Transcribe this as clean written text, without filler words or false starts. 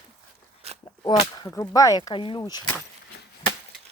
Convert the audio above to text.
Оп, рубає колючку.